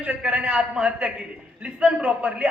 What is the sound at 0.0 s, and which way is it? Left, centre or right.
A man's voice, right.